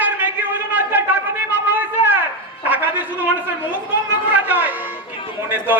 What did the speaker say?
মেয়েকে ওজন আজকাল টাকা দিয়ে মাপা হয় স্যার। টাকা দিয়ে শুধু মানুষের মুখ বন্ধ করা যায়, কিন্তু মনের।